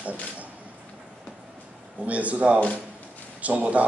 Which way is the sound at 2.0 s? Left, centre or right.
Right.